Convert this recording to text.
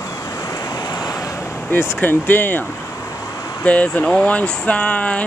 It's condemned. There's an orange sign.